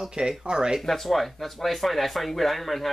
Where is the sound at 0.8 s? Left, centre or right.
Centre.